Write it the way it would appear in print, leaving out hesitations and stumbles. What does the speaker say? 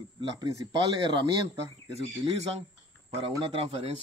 Las principales herramientas que se utilizan para una transferencia.